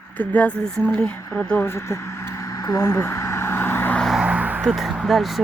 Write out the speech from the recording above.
Підвезли землі продовжити клумбу. Тут далі.